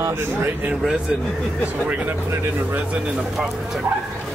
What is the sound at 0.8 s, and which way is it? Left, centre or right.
Speech, centre.